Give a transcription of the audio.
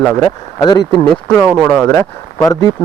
ಅಂದರೆ. ಅದೇ ರೀತಿ ನೆಕ್ಸ್ಟ್ ನಾವು ನೋಡೋದಾದ್ರೆ ಪರ್ದೀಪ್.